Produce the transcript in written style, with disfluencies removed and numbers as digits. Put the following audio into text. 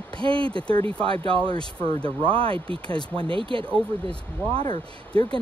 Pay the $35 for the ride because when they get over this water, they're going